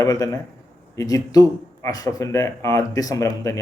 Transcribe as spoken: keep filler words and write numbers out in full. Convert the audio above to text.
അതേപോലെ തന്നെ ഈ ജിത്തു അഷ്റഫിന്റെ ആദ്യ സംരംഭം തന്നെയാണ്.